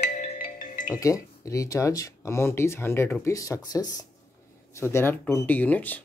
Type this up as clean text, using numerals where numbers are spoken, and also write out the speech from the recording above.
Okay, recharge amount is 100 rupees, success. So there are 20 units.